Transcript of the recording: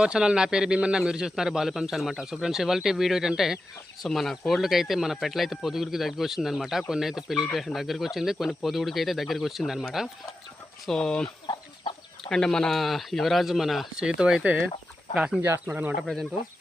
Channel, నా పేరు భీమన్న, మీరు చూస్తున్నారు బాలుపంచ్ అనమాట. సో ఫ్రెండ్స్, ఇవాళ వీడియో ఏంటంటే, సో మన కోళ్ళకైతే మన పెట్టలైతే పొదుగుడికి దగ్గరికి వచ్చిందనమాట. కొన్ని అయితే పిల్లల పేషెంట్ దగ్గరికి వచ్చింది, కొన్ని పొదుగుడికి అయితే దగ్గరికి వచ్చింది అనమాట. సో అండ్ మన యువరాజు మన చేతు అయితే క్రాసింగ్ చేస్తున్నాడు అనమాట ప్రజెంట్.